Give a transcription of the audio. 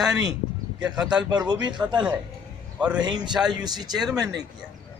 के कत्ल पर वो भी कत्ल है और रहीम शाह यूसी चेयरमैन ने किया।